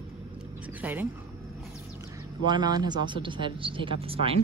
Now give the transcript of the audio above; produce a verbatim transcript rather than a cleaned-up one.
It's exciting. The watermelon has also decided to take up this vine.